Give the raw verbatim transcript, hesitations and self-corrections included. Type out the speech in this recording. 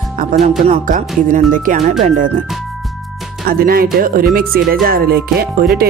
അപ്പോൾ നമുക്ക് നോക്കാം ഇതിനെന്തൊക്കെയാണ് വേണ്ടതെന്ന്. അതിനായിട്ട് ഒരു മിക്സിയുടെ ജാറിലേക്ക് ഒരു